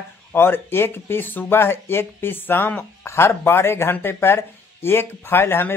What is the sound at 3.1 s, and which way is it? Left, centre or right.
Speech, left.